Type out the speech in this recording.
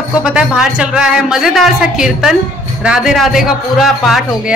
आपको पता है बाहर चल रहा है मजेदार सा कीर्तन, राधे राधे का पूरा पाठ हो गया।